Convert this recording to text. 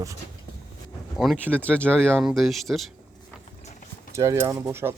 12 litre cereyanı değiştir. Cereyanı boşalt.